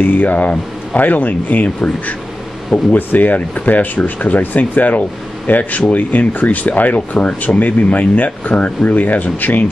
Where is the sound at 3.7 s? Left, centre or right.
Left.